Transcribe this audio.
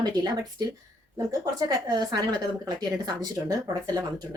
പറ്റിയില്ല. But still നമുക്ക് കുറച്ചൊക്കെ സാധനങ്ങളൊക്കെ നമുക്ക് കളക്ട് ചെയ്യാനായിട്ട് സാധിച്ചിട്ടുണ്ട്. പ്രോഡക്ട്സ് എല്ലാം വന്നിട്ടുണ്ട്.